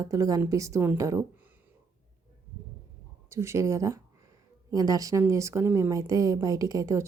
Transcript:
భక్తులు కనిపిస్తూ ఉంటారు. చూసారు కదా, ఇంకా దర్శనం చేసుకొని మేమైతే బయటికి అయితే.